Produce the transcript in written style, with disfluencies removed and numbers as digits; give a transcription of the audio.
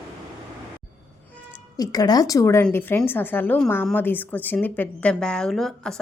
ఇక్కడ చూడండి ఫ్రెండ్స్, అసలు మా అమ్మ తీసుకొచ్చింది పెద్ద బ్యాగులో. అసలు.